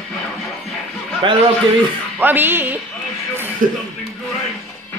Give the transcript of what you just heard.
Batter up, Gibby. Why me?